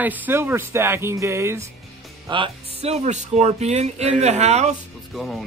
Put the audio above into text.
My silver stacking days. Silver Scorpion in the house. What's going on,